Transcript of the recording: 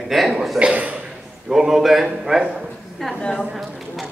Dan was saying, you all know Dan, right? No.